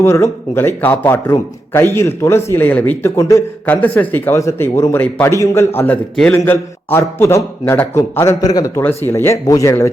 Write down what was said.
திருவருளும் உங்களை காப்பாற்றும். கையில் துளசி இலைகளை வைத்துக்கொண்டு கந்தசஷ்டி கவசத்தை ஒருமுறை படியுங்கள் அல்லது கேளுங்கள், அற்புதம் நடக்கும். அதன் பிறகு அந்த துளசி இலையை பூஜைகளை.